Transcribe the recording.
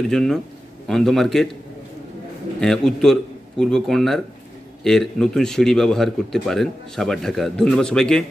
জন্য অন্ধ মার্কেট উত্তর পূর্ব কর্নার এর নতুন সিঁড়ি ব্যবহার করতে পারেন, সাভার, ঢাকা। ধন্যবাদ সবাইকে।